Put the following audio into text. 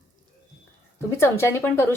तुम्ही चमच्यानी पण करू.